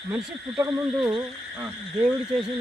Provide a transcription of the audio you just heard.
మనిషి పుట్టక ముందు దేవుడు చేసిన.